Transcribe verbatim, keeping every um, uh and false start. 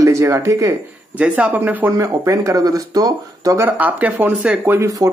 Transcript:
लीजिएगा, ठीक है। जैसा आप अपने फोन में ओपन करोगे दोस्तों, तो अगर आपके फोन से कोई भी फोटो।